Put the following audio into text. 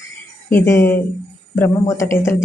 இது பிரம்ம முகூர்த்த டயத்தில்.